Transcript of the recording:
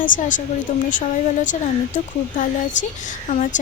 আছো? আশা করি তোমরা সবাই ভালো আছো আর আমি তো খুব ভালো আছি। আমার।